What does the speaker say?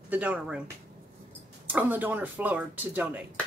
the donor room, on the donor floor to donate.